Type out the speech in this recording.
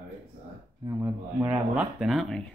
Well, we're out of luck then, aren't we?